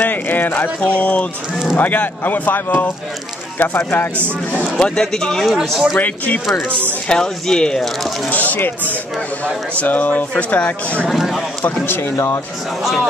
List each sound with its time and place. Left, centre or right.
0.1 s speech: left
0.7 s speech: left
4.7 s speech: centre
5.9 s speech: left
7.1 s speech: centre
8.3 s speech: left
9.8 s speech: left
11.1 s speech: centre
11.6 s speech: left